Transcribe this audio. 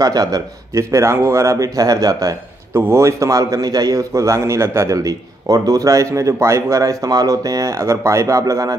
चादर जिस पे रंग वगैरह भी ठहर जाता है, तो वो इस्तेमाल करनी चाहिए, उसको जंग नहीं लगता जल्दी। और दूसरा इसमें जो पाइप वगैरह इस्तेमाल होते हैं, अगर पाइप आप लगाना।